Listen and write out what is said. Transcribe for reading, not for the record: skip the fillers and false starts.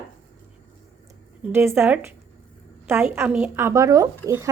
Dessert, তাই আমি আবারও এখানে।